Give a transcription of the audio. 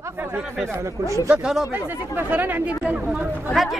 على كل شيء. الله يجازيك بخير، أنا عندي. هادي.